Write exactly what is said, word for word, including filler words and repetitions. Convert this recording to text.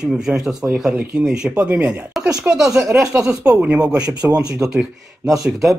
Musimy wziąć te swoje harlekiny i się powymieniać. Trochę szkoda, że reszta zespołu nie mogła się przyłączyć do tych naszych debat.